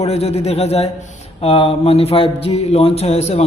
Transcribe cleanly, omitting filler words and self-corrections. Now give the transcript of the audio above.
যদি দেখা যায় মানে 5G launch হয়েছে।